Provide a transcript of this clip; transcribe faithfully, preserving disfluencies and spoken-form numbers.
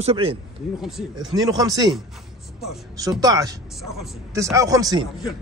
وسبعين اثنين وخمسين اثنين وخمسين ستة عشر ستة عشر تسعة وخمسين تسعة وخمسين.